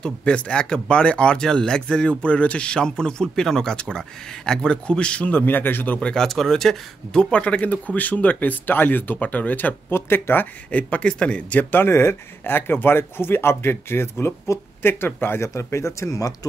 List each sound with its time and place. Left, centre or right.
0.0 s speech: centre
5.9 s speech: centre
11.8 s speech: left